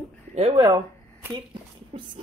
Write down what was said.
It will. Keep.